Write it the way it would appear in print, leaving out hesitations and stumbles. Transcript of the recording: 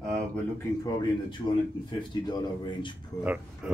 We're looking probably in the $250 range per.